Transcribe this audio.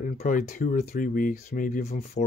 In probably 2 or 3 weeks, maybe even 4.